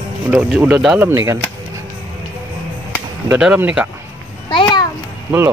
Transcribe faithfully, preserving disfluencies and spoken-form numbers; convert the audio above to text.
Udah udah dalam nih kan. Udah dalam nih, Kak. Belum. Belum.